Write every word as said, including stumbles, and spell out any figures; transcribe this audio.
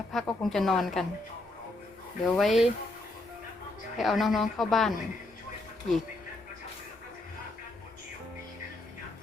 พักก็คงจะนอนกัน เดี๋ยวไว้ ให้เอาน้องๆเข้าบ้าน อีก